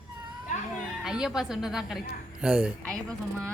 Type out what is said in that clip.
ஐயப்பா சொன்னதான் கரெக்ட். அது. ஐயப்பா சொன்னா.